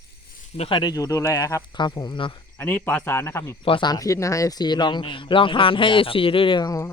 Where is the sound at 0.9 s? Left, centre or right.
Left.